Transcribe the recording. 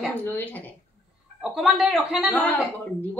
লৰি থাকে। অকণমান দেৰি ৰখে নে নৰখে? দিব।